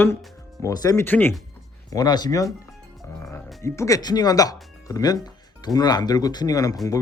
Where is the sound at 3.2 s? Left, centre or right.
Centre.